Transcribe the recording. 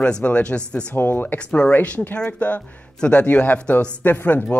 Village is this whole exploration character, so that you have those different